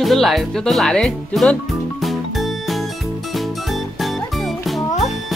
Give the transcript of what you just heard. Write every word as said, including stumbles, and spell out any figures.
Chú Tính lại, chú Tính lại đi, chú Tính.